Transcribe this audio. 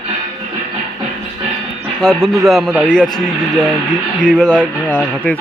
আর বন্ধুরা, আমরা দাঁড়িয়ে আছি গিরিবালা ঘাটের।